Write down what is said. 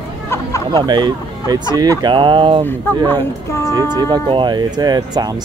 咁啊，未至於咁，都唔係㗎。只不過係即係暫。